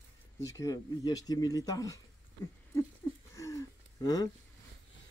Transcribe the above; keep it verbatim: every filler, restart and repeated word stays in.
Zici că ești militar. Hă?